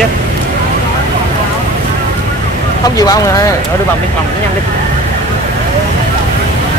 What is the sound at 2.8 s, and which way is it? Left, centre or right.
Speech, centre.